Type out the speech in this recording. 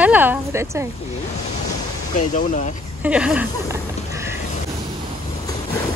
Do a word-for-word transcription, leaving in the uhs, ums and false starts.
Lah, that's why. Bukan yang jauh nak eh. Ya.